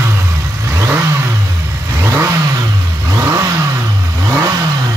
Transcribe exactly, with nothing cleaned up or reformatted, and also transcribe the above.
(no speech)